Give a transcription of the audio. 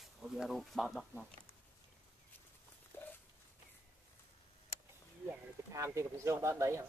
វារូបបោដោះមក យ៉ាងគេតាមទីក៏វាដល់ដីហ៎។